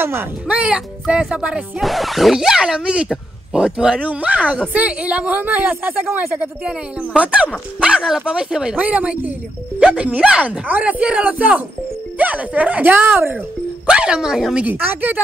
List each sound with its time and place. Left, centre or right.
0.0 s speech: right
0.5 s a woman's voice: right
1.8 s a woman's voice: centre; by 7.4 s right
7.8 s speech: centre
8.7 s a woman's voice: right
12.8 s speech: right
13.8 s speech: centre
14.9 s a woman's voice: right